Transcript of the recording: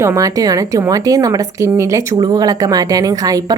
ടൊമാറ്റോയാണ്. ടൊമാറ്റോയും നമ്മുടെ സ്കിന്നിലെ ചുളിവുകളൊക്കെ മാറ്റാനും ഹൈപ്പർ